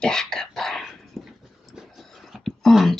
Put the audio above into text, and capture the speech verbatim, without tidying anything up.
Back up onto.